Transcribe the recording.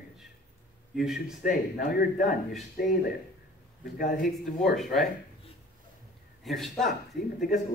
You should stay. Now you're done. You stay there. Because God hates divorce, right? You're stuck. See, matigas.